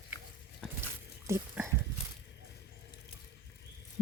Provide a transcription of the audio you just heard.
ติด